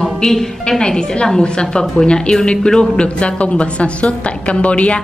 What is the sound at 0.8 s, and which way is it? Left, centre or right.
A woman's voice, centre.